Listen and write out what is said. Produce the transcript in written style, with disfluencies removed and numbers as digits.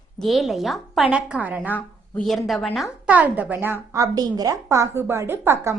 ஏழையா பணக்காரனா, உயர்ந்தவனா தாழ்ந்தவனா அப்படிங்கிற பாகுபாடு பார்க்க.